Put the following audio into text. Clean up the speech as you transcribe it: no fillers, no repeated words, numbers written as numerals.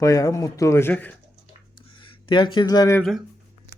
Bayağı mutlu olacak. Diğer kediler evde.